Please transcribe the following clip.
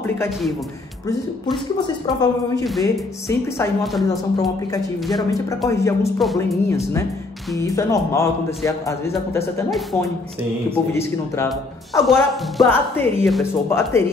Aplicativo. Por isso que vocês provavelmente vê sempre saindo uma atualização para um aplicativo. Geralmente é para corrigir alguns probleminhas, né? E isso é normal acontecer, às vezes acontece até no iPhone, que o povo diz que não trava. Agora, bateria, pessoal. Bateria.